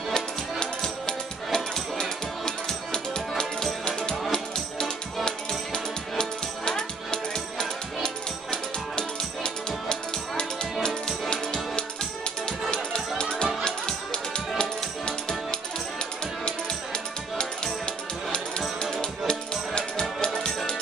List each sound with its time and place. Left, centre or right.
0.1 s music: centre
13.2 s music: left
16.4 s music: left
18.8 s music: left